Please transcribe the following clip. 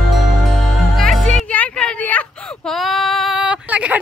Guys, ये क्या कर दिया? हो लगा।